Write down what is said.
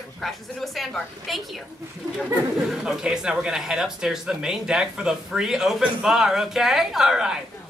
Crashes into a sandbar. Thank you. Okay, so now we're gonna head upstairs to the main deck for the free open bar, okay? All right.